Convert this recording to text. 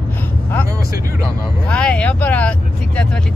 Ja. Men vad säger du då, Anna? Nej, jag bara tyckte att det var lite